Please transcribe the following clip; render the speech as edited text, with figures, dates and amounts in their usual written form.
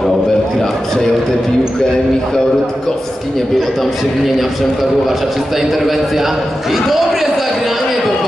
Robert Graf przejął tę piłkę, Michał Rutkowski, nie było tam przewinienia Przemka Głowacza, czysta interwencja i dobre zagranie do